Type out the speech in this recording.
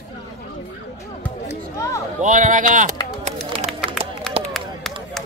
Buona raga!